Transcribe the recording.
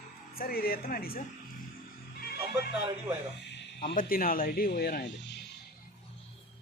Sir, இது எத்தனை அடி சார்? 54 அடி உயரம். 54 அடி உயரம் இது.